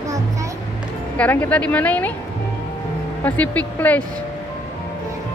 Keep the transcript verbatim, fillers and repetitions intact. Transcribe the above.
Sekarang kita di mana ini? Pacific Place.